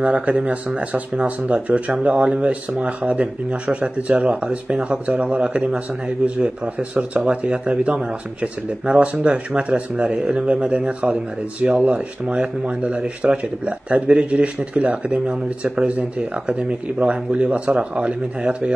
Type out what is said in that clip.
Elmlər Akademiyasının əsas binasında görkəmli alim və ictimai xadim, dünya şöhrətli cərrah, Paris Beynəlxalq Cərrahlar Akademiyasının həqiqi üzvü professor Cavad Heyətlə vida mərasimi keçirilib. Mərasimdə hökumət rəsmiləri, elm və mədəniyyət xadimləri, ziyalılar, ictimaiyyət nümayəndələri iştirak ediblər. Tədbiri giriş nitqi ilə akademiyanın vitse-prezidenti akademik İbrahim Quliyev açaraq alimin həyat və